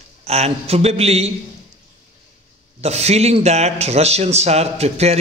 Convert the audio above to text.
And probably the feeling that Russians are preparing.